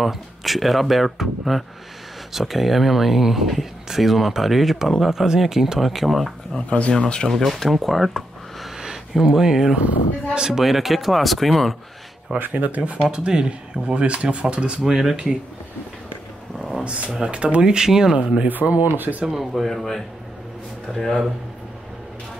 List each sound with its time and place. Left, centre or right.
0.0 s speech: centre
6.9 s speech: left
7.4 s speech: centre
9.1 s speech: centre
10.6 s speech: centre
12.4 s speech: right
13.1 s speech: right
14.8 s speech: centre
16.5 s a sound: centre
16.8 s speech: right
18.5 s speech: right
19.3 s speech: centre